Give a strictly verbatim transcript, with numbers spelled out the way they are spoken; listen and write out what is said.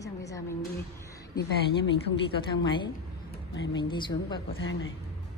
Xong bây giờ mình đi đi về nhưng mình không đi cầu thang máy mà mình đi xuống qua cầu thang này.